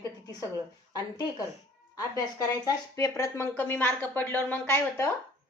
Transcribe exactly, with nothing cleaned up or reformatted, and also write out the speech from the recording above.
ती सगळं आणि ते कर, अभ्यास करायचा. पेपरात मग कमी मार्क पडल्यावर मग काय होतं?